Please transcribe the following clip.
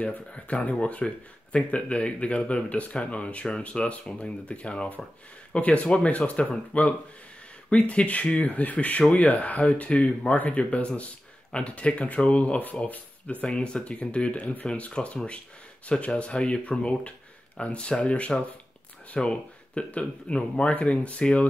I currently work through. I think that they got a bit of a discount on insurance, so that's one thing that they can offer. Okay, so what makes us different? Well, we teach you, we show you how to market your business and to take control of the things that you can do to influence customers, such as how you promote and sell yourself. So, you know, marketing, sales.